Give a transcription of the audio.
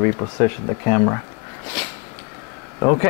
Reposition the camera. Okay.